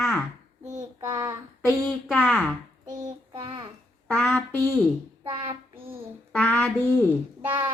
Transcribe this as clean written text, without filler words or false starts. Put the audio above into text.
ดีกา ตีกา ตีกา ตาปี ตาปี ตาดี ดา